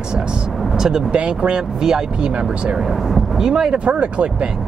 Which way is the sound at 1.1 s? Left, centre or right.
Right.